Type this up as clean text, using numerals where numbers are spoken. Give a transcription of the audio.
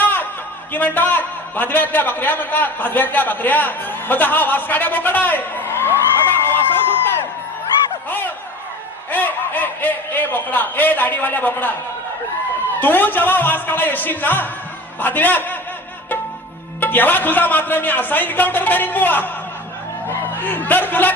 की म्हणतात भादव्यातल्या बकऱ्या, म्हणतात भादव्यातल्या बकऱ्या. म्हणजे हा वासकाड्या बोकडा आहे, म्हणजे हा वासावर सुटताय. हो. ए ए ए ए बोकडा, ए दाढीवाल्या बोकडा, तू जेव्हा वास काढा येशील ना भादव्यात, तेव्हा तुझा मात्र मी असा एन्काउंटर करीन बुवा, तर तुला.